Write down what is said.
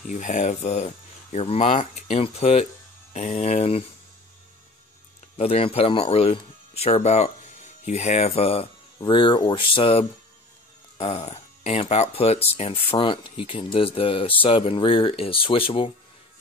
You have your mic input and another input I'm not really sure about. You have rear or sub amp outputs and front. You can the sub and rear is switchable.